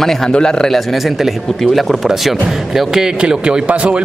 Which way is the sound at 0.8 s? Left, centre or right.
Centre.